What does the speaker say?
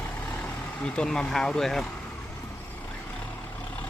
มีต้นมะพร้าวด้วยครับ